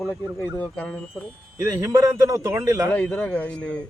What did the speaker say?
ಇದು ಕಾರಣ ಇಲ್ಲ ಸರ್. ಇದು ಹಿಂಬರ ಅಂತೂ ನಾವು ತಗೊಂಡಿಲ್ಲ. ಅಲ್ಲ, ಇದ್ರಾಗ ಇಲ್ಲಿ.